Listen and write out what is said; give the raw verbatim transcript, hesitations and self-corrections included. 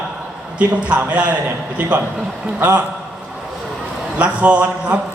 คิดคำถามไม่ได้เลยเนี่ยเดี๋ยวคิดก่อนอ่ะ ละครครับ